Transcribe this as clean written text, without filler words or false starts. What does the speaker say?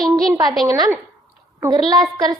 Engine பார்த்தீங்கன்னா கிர்லாஸ்கர்.